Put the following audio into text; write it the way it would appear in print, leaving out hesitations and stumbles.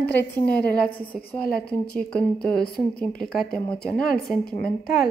Întreține relații sexuale atunci când sunt implicat emoțional, sentimental.